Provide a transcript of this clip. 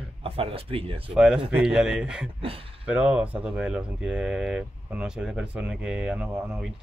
A fare la spriglia, insomma. Fare la spriglia lì. Però è stato bello sentire, conoscere le persone che hanno vinto.